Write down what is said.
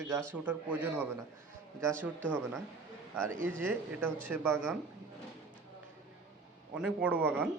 গাছে ওঠার প্রয়োজন হবে না, গাছে উঠতে হবে না। আর এই যে এটা হচ্ছে বাগান, অনেক বড় বাগান।